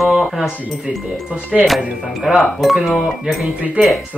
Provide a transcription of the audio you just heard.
の話について、そして怪獣さんから僕の魅力について質